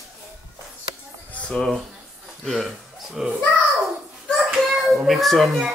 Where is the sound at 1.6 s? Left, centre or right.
Centre.